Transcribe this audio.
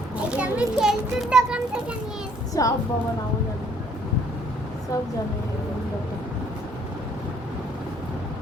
এটা আমি ফেলটুর দোকান থেকে নিয়ে এসেছি। সব বাবা নামও জানে, সব জানে।